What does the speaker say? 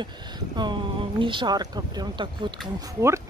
Не жарко, прям так вот комфортно.